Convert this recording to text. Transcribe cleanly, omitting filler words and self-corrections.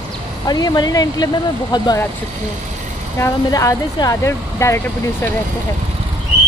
और ये मरीना एन्क्लेव में मैं बहुत बार आ चुकी हूँ। यहाँ पर मेरे आधे से आधे डायरेक्टर प्रोड्यूसर रहते हैं।